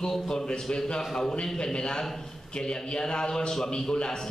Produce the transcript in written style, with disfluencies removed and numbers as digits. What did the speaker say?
Con respecto a una enfermedad que le había dado a su amigo Lázaro.